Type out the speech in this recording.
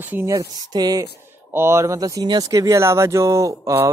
Seniors थे और मतलब सीनियर्स के भी अलावा जो।